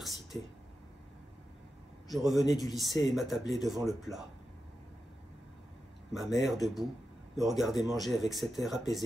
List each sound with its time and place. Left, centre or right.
0.3 s speech: centre
2.0 s speech: centre
6.1 s speech: centre